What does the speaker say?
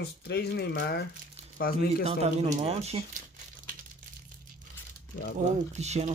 Uns três Neymar. Faz nem questão tá vindo um monte. Ou o Cristiano.